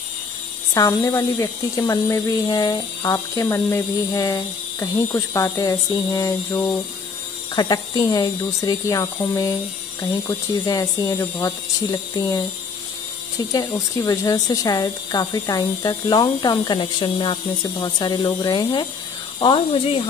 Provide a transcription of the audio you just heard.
सामने वाली व्यक्ति के मन में भी है, आपके मन में भी है। कहीं कुछ बातें ऐसी हैं जो खटकती हैं एक दूसरे की आंखों में, कहीं कुछ चीज़ें ऐसी हैं जो बहुत अच्छी लगती हैं, ठीक है। उसकी वजह से शायद काफ़ी टाइम तक long term connection में आप में से बहुत सारे लोग रहे हैं। और मुझे यहाँ